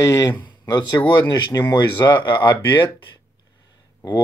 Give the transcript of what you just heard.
Вот сегодняшний мой обед.